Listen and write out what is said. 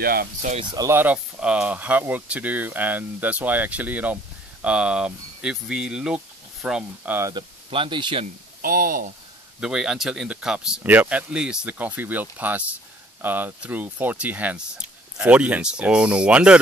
Yeah, so it's a lot of hard work to do, and that's why actually, if we look from the plantation all the way until in the cups, at least the coffee will pass through 40 hands. 40 hands. Yes. Oh, no wonder.